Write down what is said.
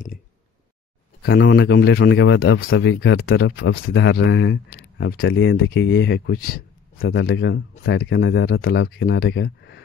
खाना वाना कंप्लीट होने के बाद अब सभी घर तरफ अब सिधार रहे हैं। अब चलिए देखिए ये है कुछ सताले का साइड का नज़ारा, तालाब के किनारे का।